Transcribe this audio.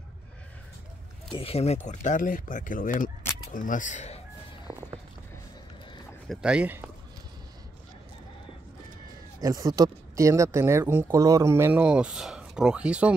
Déjenme cortarle para que lo vean con más detalle. El fruto tiende a tener un color menos rojizo,